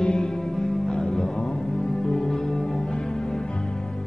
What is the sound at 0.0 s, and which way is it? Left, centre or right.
Music, centre.